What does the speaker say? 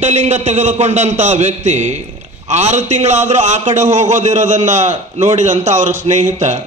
ಇಷ್ಟಲಿಂಗ ತೆಗೆದುಕೊಂಡಂತ ವ್ಯಕ್ತಿ 6 ತಿಂಗಳಾದರೂ ಆ ಕಡೆ ಹೋಗೋದಿರೋದನ್ನ ನೋಡಿದಂತ ಅವರ ಸ್ನೇಹಿತ.